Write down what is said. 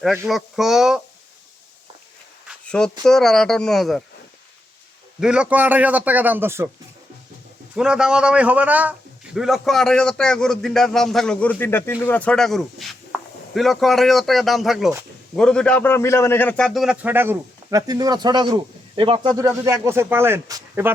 1,70,000 আর 58,000, 2,28,000 টাকা দাম। দর্শক, কোনো দামাদামি হবে না। 2,28,000 টাকা গরুর তিনটার দাম থাকলো। গরু তিনটা, তিন দুগুণা ছয়টা গরু, 2,28,000 টাকা দাম থাকলো। গরু দুটো আপনারা মিলাবেন, এখানে চার দুগুণা ছয়টা গরু না তিন দুগুণা ছয়টা গরু। এই বাচ্চা দুটা যদি এক বছর পালেন, এই।